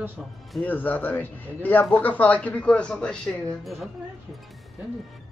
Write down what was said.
Exatamente. Entendeu? E a boca fala aquilo e o coração tá cheio, né? Exatamente. Entendeu?